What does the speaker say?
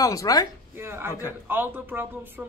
Problems, right? Yeah, I did all the problems from.